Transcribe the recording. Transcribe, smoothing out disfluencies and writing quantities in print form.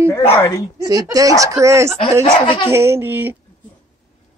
Hey, buddy. Say thanks, Chris. Thanks for the candy.